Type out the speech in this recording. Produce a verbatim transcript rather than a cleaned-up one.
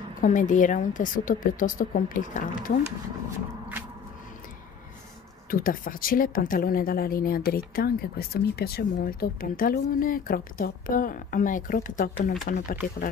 Come dire, un tessuto piuttosto complicato. Tuta facile, pantalone dalla linea dritta, anche questo mi piace molto. Pantalone, crop top, a me i crop top non fanno particolarmente.